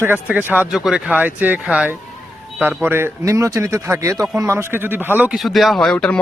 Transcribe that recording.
কাছ থেকে সাহায্য করে খায়, চেয়ে খায়, তারপরে নিম্ন শ্রেণীতে থাকে, তখন মানুষকে যদি ভালো কিছু দেয়া হয় ওটার।